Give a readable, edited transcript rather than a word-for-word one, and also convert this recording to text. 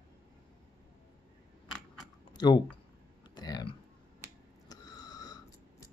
Oh, damn.